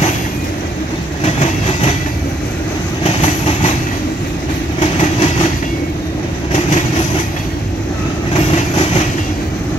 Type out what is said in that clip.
(no speech)